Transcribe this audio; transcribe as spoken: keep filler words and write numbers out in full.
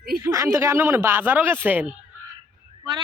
আমি তোকে আপনি মনে হয় বাজারও গেছেন।